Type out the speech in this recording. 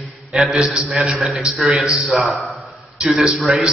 and business management experience to this race.